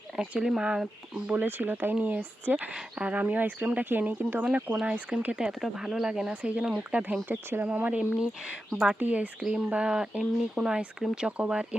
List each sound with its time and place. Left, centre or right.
0.2 s speech: centre
1.4 s speech: right
5.2 s speech: centre
7.3 s speech: right
7.7 s speech: right
8.7 s speech: centre
9.0 s speech: right
9.4 s speech: centre